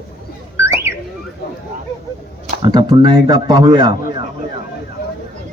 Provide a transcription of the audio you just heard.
आता पुन्हा एकदा पाहूया.